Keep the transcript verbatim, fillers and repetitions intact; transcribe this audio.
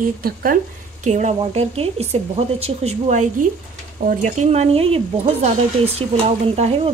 एक ढक्कन केवड़ा वाटर के, इससे बहुत अच्छी खुशबू आएगी और यकीन मानिए ये बहुत ज़्यादा टेस्टी पुलाव बनता है और।